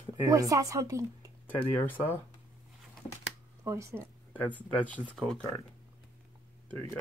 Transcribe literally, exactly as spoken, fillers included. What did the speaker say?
And What's that something? Teddiursa. What is it? That's that's just a code card. There you go.